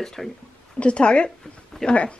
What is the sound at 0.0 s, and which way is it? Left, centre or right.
Speech, centre.